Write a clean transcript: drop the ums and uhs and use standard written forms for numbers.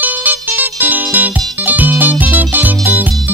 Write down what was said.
(no speech)